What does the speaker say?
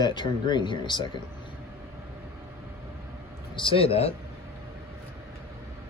That turn green here in a second. I say that.